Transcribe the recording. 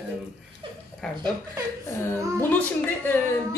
Pardon. Bunu şimdi.